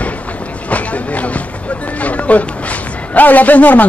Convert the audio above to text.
Habla, pues, Norman.